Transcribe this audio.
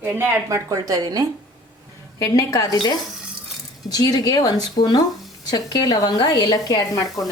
ಎಣ್ಣೆ ಆ್ಯಡ್ ಮಾಡ್ಕೊಳ್ತಾ ಇದ್ದೀನಿ. ಎಣ್ಣೆ ಕಾದಿದೆ. ಜೀರಿಗೆ 1 ಸ್ಪೂನು, ಚಕ್ಕೆ, ಲವಂಗ, ಏಲಕ್ಕಿ ಆ್ಯಡ್.